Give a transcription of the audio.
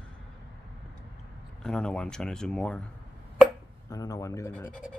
I don't know why I'm trying to zoom more. I don't know why I'm doing that.